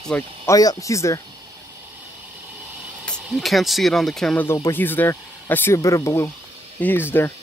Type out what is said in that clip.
It's like, oh yeah, he's there. You can't see it on the camera though, but he's there. I see a bit of blue. He's there.